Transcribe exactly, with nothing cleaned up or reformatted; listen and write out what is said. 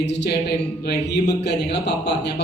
ചേട്ടൻ, റഹീമക്ക, ഞങ്ങളെ പപ്പ, ഞാൻ.